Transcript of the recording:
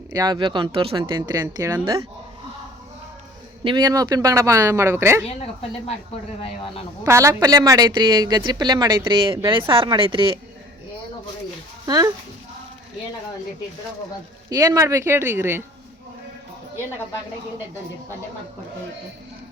ಯಾವ ಬೇಕು ಅವ್ನು ತೋರ್ಸಂತೇಂತ್ರಿ ಅಂತ ಹೇಳಂದು. ನಿಮಗೇನು ಉಪ್ಪಿನ ಬಂಗಡ ಮಾಡ್ಬೇಕ್ರಿ? ಏನಾಗ ಪಲ್ಯ ಮಾಡಿಕೊಡ್ರಿ ಅಯ್ಯೋ ನನಗೆ. ಪಾಲಕ್ ಪಲ್ಯ ಮಾಡೈತ್ರಿ, ಗಜ್ರಿ ಪಲ್ಯ ಮಾಡೈತ್ರಿ, ಬೇಳೆ ಸಾರು ಮಾಡೈತ್ರಿ. ಏನು ಹೋಗಂಗಿಲ್ಲ. ಹಾಂ. ಏನಾಗ ಒಂದಿಟ್ಟು ಇದ್ರೆ ಹೋಗೋದು. ಏನು ಮಾಡ್ಬೇಕು ಹೇಳ್ರಿ ಈಗ ರೀ? ಏನಾಗ ಬಾಗಡೆ ಗಿಂಡೆ ಒಂದಿಟ್ಟು ಪಲ್ಯ ಮಾಡಿಕೊಡ್ತೀವಿ.